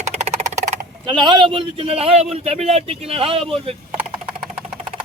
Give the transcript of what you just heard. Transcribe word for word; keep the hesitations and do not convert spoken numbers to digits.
நல்ல ஆழம் இருந்துச்சு, நல்ல ஆழம் இருந்து தமிழ்நாட்டுக்கு நல்ல ஆழம் இருந்துச்சு.